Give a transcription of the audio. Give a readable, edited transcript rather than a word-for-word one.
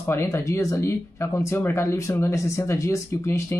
40 dias ali, já aconteceu, o Mercado Livre, se não me engano, é 60 dias que o cliente tem.